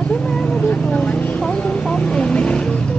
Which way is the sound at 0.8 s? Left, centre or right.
Centre.